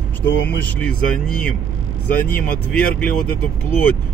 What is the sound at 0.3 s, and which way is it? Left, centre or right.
Speech, left.